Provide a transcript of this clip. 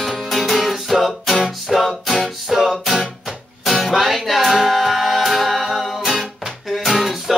You better stop, stop, stop right now. Stop.